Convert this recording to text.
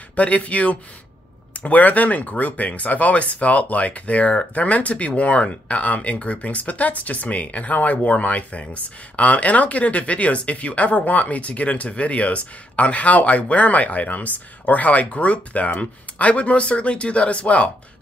But if you wear them in groupings, I've always felt like they're meant to be worn in groupings, but that's just me and how I wore my things. And I'll get into videos if you ever want me to get into videos on how I wear my items or how I group them. I would most certainly do that as well.